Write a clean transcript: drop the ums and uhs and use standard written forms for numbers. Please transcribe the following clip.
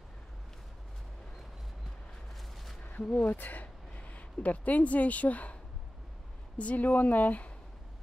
Вот. Гортензия еще зеленая.